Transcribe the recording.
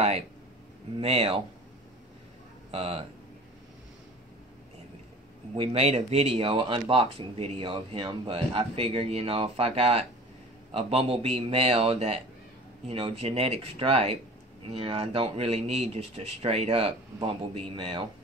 Male. We made a video, unboxing video of him, but I figure, you know, if I got a bumblebee male that, you know, genetic stripe, you know, I don't really need just a straight up bumblebee male.